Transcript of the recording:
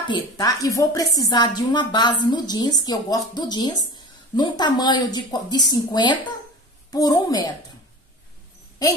Tá? E vou precisar de uma base no jeans, que eu gosto do jeans, num tamanho de 50 por 1 metro.